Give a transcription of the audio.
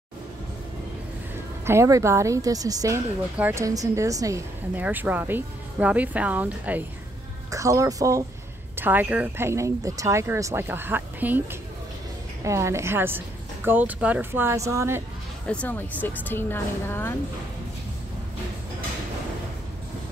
Hey everybody, this is Sandy with Cartoons and Disney, and there's Robbie. Robbie found a colorful tiger painting. The tiger is like a hot pink, and it has gold butterflies on it. It's only $16.99.